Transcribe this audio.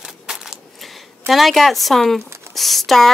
Then I got some star.